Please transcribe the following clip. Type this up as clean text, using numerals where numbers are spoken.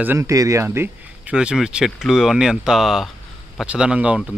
Pleasant area అండి. చూడొచ్చు మీరు చెట్లు ఇవన్నీ ఎంత పచ్చదనంగా ఉంటుంది.